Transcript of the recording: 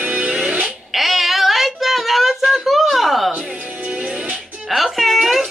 Hey, I like that. That was so cool. Okay.